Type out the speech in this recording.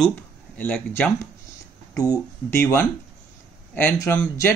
Loop, like jump to D1, and from Z